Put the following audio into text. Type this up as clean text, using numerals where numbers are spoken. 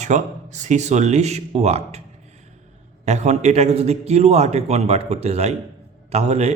846 watt. এখন এটাকে যদি কিলোওয়াটে কনভার্ট করতে যাই তাহলে